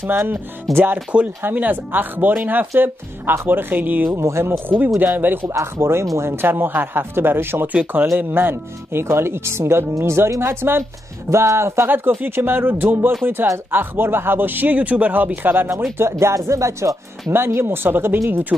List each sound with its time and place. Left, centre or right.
0.0 s a man's voice: right
0.7 s speech: centre
1.4 s a man's voice: right
4.1 s a man's voice: right
7.6 s speech: right
8.3 s speech: right
11.2 s a man's voice: right
16.0 s speech: right
17.6 s a man's voice: right